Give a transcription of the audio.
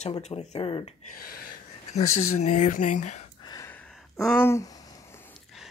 September 23rd. And this is in the evening.